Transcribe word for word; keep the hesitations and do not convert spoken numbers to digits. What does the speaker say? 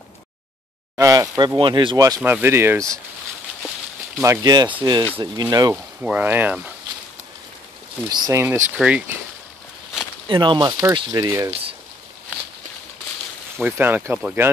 Alright, for everyone who's watched my videos, my guess is that you know where I am. You've seen this creek in all my first videos. We found a couple of guns.